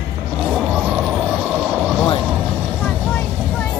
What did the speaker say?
Coin. Coin, coin, coin.